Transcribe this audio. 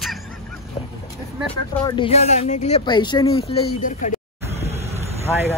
इसमें petrol diesel डालने के लिए पैसे नहीं, इसलिए इधर खड़े। हाय.